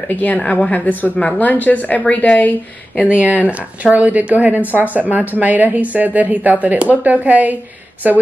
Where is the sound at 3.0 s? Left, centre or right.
Right.